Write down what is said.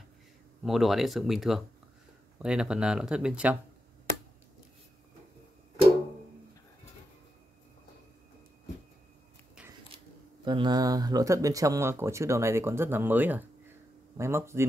Màu đỏ đấy sử dụng bình thường. Đây là phần nội thất bên trong. Phần nội thất bên trong của chiếc đầu này thì còn rất là mới rồi, máy móc zin.